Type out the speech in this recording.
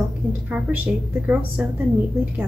Into proper shape, the girl sewed them neatly together.